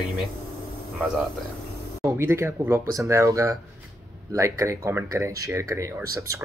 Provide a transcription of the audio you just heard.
में मज़ा आता है। तो उम्मीद है कि आपको व्लॉग पसंद आया होगा। लाइक करें, कमेंट करें, शेयर करें और सब्सक्राइब।